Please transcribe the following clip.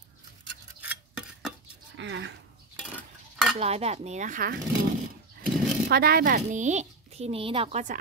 เรียบร้อยแบบนี้นะคะ พอได้แบบนี้ทีนี้เราก็จะ